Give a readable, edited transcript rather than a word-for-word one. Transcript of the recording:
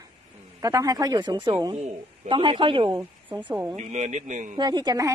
ก็ต้องให้เขาอยู่สูง คู่ ๆต้องให้เขาอยู่สูง อยู่เนินนิดนึง ๆเพื่อที่จะไม่ให้